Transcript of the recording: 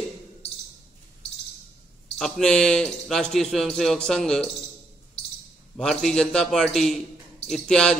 अपने राष्ट्रीय स्वयंसेवक संघ, भारतीय जनता पार्टी इत्यादि।